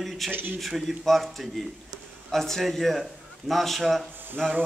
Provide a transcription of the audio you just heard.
Чи іншої партії, а це є наша народна.